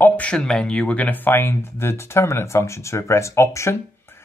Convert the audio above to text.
option menu, we're going to find the determinant function. So we press option.